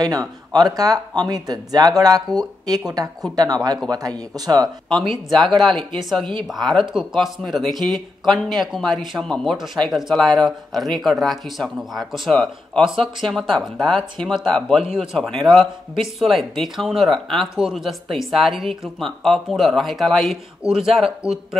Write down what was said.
छैन। अर्का अमित जागडाको एकवटा खुट्टा नभएको बताइएको छ। अमित जागडाले यसअघि भारतको कश्मीरदेखि कन्याकुमारीसम्म मोटरसाइकल चलाएर रेकर्ड राखिसक्नु भएको छ। असक्षमता भन्दा क्षमता बलियो छ भनेर विश्वलाई देखाउन र आफूहरू जस्तै शारीरिक रूपमा अपूर्ण रहेकालाई ऊर्जा र।